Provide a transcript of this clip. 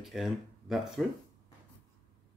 That through.